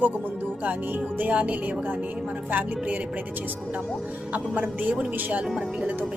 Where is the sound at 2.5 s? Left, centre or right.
Right.